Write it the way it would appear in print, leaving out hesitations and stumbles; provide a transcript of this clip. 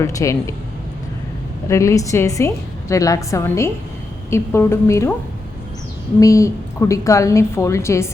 చేయండి. రిలీజ్ చేసి రిలాక్స్ అవ్వండి. ఇప్పుడు మీరు మీ కుడి కాలుని ఫోల్డ్ చేసి.